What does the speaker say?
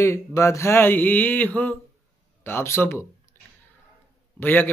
बधाई हो। तो आप सब भैया के।